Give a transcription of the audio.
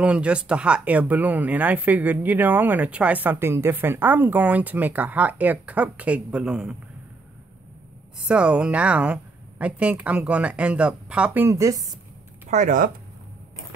Just a hot air balloon, and I figured, you know, I'm going to try something different. I'm going to make a hot air cupcake balloon. So now I think I'm going to end up popping this part up.